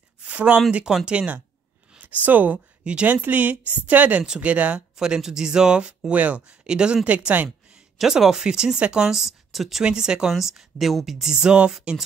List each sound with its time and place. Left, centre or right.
0.2 s a sound: right
0.7 s a woman's voice: right
3.2 s a woman's voice: right
4.9 s a woman's voice: centre
7.7 s speech: centre
9.8 s speech: centre